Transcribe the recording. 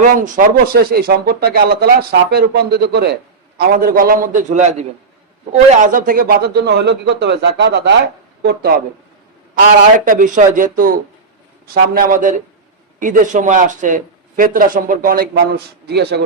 এবং সর্বশেষ এই সম্পদটাকে আল্লাহ তাআলা সাপে রূপান্তরিত করে আমাদের গলার মধ্যে ঝুলাইয়া দিবেন। ওই আযাব থেকে বাঁচার জন্য হলেও কি করতে হবে? যাকাত আদায় করতে হবে। আর আরেকটা বিষয়, যেহেতু সামনে আমাদের ঈদের সময় আসছে, ফেতরা সম্পর্কে অনেক মানুষ জিজ্ঞাসা।